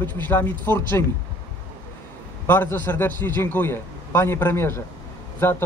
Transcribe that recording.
Być myślami twórczymi. Bardzo serdecznie dziękuję, panie premierze, za to.